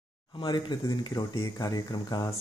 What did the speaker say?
हमारे प्रतिदिन की रोटी कार्यक्रम का।